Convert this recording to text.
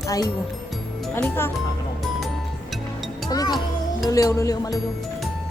Aibo. Alika. Alika. เร็วๆ เร็วๆ มาเร็วๆ